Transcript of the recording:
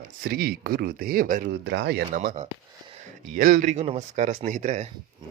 ಶ್ರೀ ಗುರುದೇವ ರುದ್ರಾಯ ನಮಃ. ಎಲ್ರಿಗೂ ನಮಸ್ಕಾರ ಸ್ನೇಹಿತರೆ.